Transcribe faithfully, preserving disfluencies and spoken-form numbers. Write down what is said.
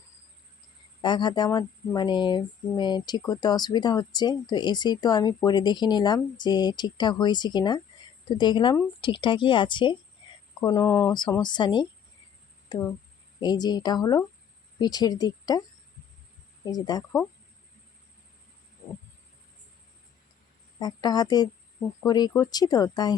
এক হাতে আমার মানে ঠিক করতে অসুবিধা হচ্ছে। তো এসেই তো আমি পরে দেখে নিলাম যে ঠিকঠাক হয়েছে কি না। তো দেখলাম ঠিকঠাকই আছে, কোনো সমস্যা নেই। তো এই যে এটা হলো পিঠের দিকটা, এই যে দেখো, একটা হাতে করেই করছি তো তাই।